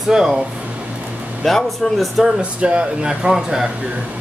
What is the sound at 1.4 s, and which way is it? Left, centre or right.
Speech, centre.